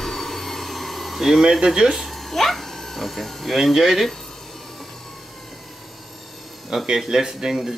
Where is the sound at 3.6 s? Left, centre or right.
Centre.